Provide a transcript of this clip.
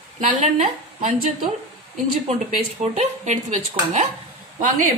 நல்லெண்ணெய், மஞ்சத்தூள், இஞ்சி பூண்டு பேஸ்ட் போட்டு எடுத்து வச்சுக்கோங்க. வாங்க.